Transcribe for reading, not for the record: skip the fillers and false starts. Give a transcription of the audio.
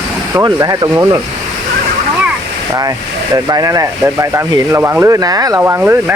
นู่นไปให้ตรงนู้นนู่น ไปเดินไปนั่นแหละ เดินไปตามหินระวังลื่นนะ ระวังลื่นนะ